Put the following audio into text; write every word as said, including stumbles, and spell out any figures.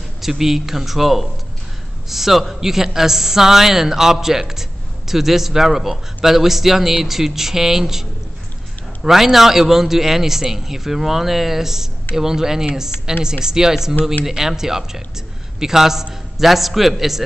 To be controlled. So you can assign an object to this variable, but we still need to change. Right now it won't do anything. If we run this, it won't do any, anything. Still, it's moving the empty object because that script is.